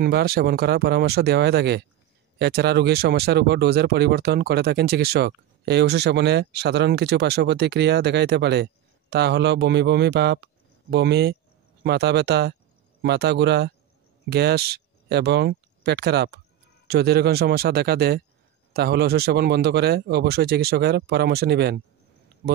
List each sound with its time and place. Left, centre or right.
0.0 s speech: right